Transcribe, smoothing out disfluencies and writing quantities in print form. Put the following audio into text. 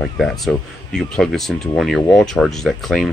Like that. So you can plug this into one of your wall chargers that claims